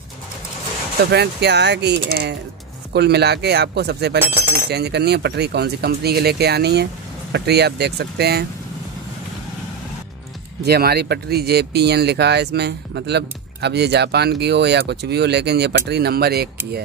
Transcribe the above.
तो फ्रेंड्स क्या है कि कुल मिला के आपको सबसे पहले पटरी चेंज करनी है। पटरी कौन सी कंपनी के लेके आनी है, पटरी आप देख सकते हैं। ये हमारी पटरी JPN लिखा है इसमें, मतलब अब ये जापान की हो या कुछ भी हो, लेकिन ये पटरी नंबर 1 की है।